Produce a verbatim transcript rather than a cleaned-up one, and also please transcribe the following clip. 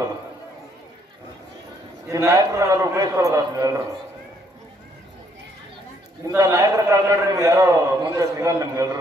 ಈ ನಾಯಕರನ್ನೆಲ್ಲರೂ ಉಪಯೋಗಿಸ್ಕೋಬೇಕಾಗ್ತದೆ ಎಲ್ಲರೂ. ಇಂಥ ನಾಯಕರ ಕಳ್ಕೊಂಡ್ರೆ ನಿಮ್ಗೆ ಯಾರೋ ಮುಂದೆ ಸಿಗಲ್ಲ ನಿಮ್ಗೆ ಎಲ್ಲರೂ.